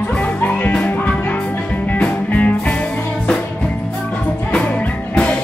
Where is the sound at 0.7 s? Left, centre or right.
Left.